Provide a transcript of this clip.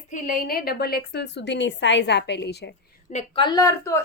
થી લઈને XXL સુધીની સાઇઝ આપેલી છે અને કલર તો.